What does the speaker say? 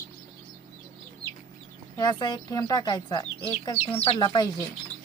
हे असा एक थेंब टाकायचा, एकच थेंब पडला पाहिजे.